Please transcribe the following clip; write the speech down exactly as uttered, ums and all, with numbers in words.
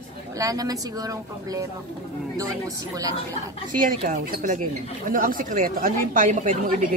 Wala naman sigurong problema kung doon mo simulan ang lahat. Sian, ikaw, sa palagay mo, ano ang sikreto? Ano yung payo mo pwede mo ibigay?